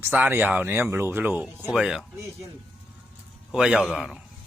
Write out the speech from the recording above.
စားနေရအောင်နင်ကဘလို့ဖြစ်လို့ဟိုဘက်ရောက်သွားတော့။